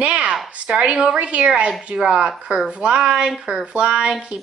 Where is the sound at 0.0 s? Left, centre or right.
Right.